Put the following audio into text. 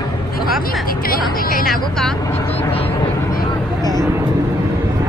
Bữa hổm cái cây nào của con?